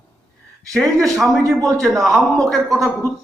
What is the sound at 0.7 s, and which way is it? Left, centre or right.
A man's voice, centre.